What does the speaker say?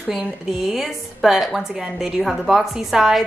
Between these, but once again, they do have the boxy side.